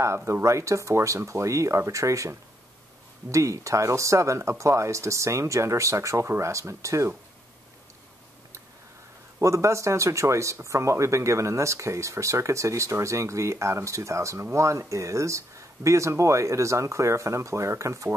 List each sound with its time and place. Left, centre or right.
0.0 s speech: right
9.4 s speech: right